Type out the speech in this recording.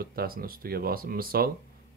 Bittasini ustiga bosib, misol.